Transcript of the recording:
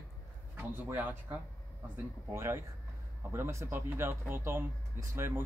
Honzu Vojáčka a Zdeňku Pohlreich a budeme se povídat o tom, jestli je možné.